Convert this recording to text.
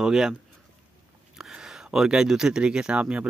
हो गया। और गाइस दूसरे तरीके से आप यहाँ पर।